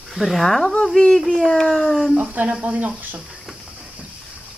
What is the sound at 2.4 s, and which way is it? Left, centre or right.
Speech, right.